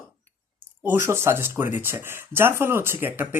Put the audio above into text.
ঔষধ সাজেস্ট করে দিচ্ছে, যার ফলে হচ্ছে কি একটা।